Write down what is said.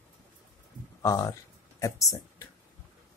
Are absent.